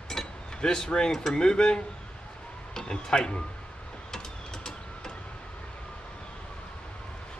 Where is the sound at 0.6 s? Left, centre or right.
Left.